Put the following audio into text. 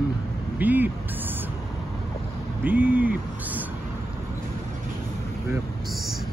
Beeps. Beeps. Rips.